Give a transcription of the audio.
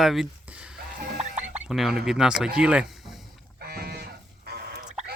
Вони від нас летіли.